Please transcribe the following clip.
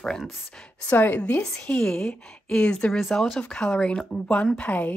So this here is the result of coloring one page.